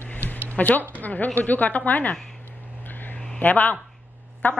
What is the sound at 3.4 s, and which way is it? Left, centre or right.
Speech, left.